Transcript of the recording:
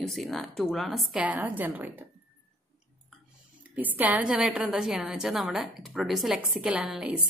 Use ചെയ്യുന്ന ടൂളാണ് scanner generator. ഈ സ്കാനർ ജനറേറ്റർ എന്താ ചെയ്യണമെന്ന് വെച്ചാൽ നമ്മുടെ it produce lexical analyse.